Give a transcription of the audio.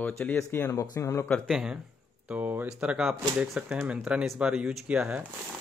तो चलिए इसकी अनबॉक्सिंग हम लोग करते हैं। तो इस तरह का आपको देख सकते हैं मिंत्रा ने इस बार यूज किया है।